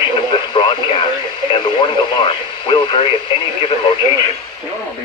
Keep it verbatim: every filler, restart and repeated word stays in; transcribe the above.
Of this broadcast and the warning alarm will vary at any given location.